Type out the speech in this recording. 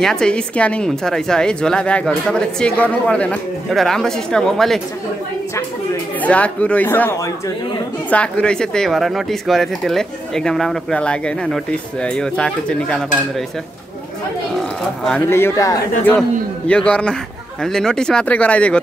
यहाँ चाहिँ स्क्यानिङ हुन्छ रहेछ है, झोला ब्यागहरू तपाईँले चेक गर्नु पर्दैन, एउटा राम्रो सिस्टम हो। मैले चाकु रहेछ, त्यही भएर नोटिस गरेको थिएँ त्यसले, एकदम राम्रो कुरा लाग्यो होइन। नोटिस यो चाकु चाहिँ निकाल्न पाउँदो रहेछ। हामीले एउटा यो गर्न हामीले नोटिस मात्रै गराइदिएको।